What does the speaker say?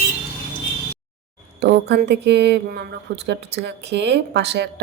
তো ওখান থেকে আমরা ফুচকা টুচকা খেয়ে পাশে একটা